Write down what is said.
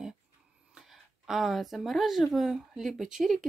А замораживаю либо черики.